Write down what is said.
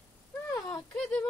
Ah, che.